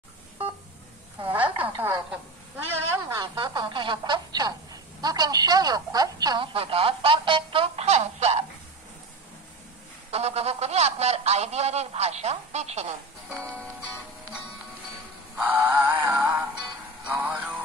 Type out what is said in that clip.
Welcome to Airtel. We are always open to your questions. You can share your questions with us on Airtel Thanks app. অনুগ্রহ করে আপনার IVR এর ভাষা বেছে নিন। মায়া।